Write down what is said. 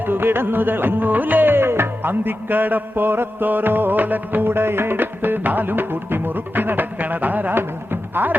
കിടന്നു തിളങ്ങൂലേ. അന്തിക്കടപ്പുറത്തോരോലക്കൂട എടുത്ത് നാലും കൂട്ടി മുറുക്കി നടക്കണതാരാണ്? ആരാ?